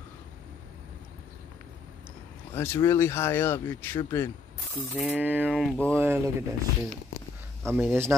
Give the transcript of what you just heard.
That's really high up. You're tripping. Damn, boy, look at that shit. I mean, it's not.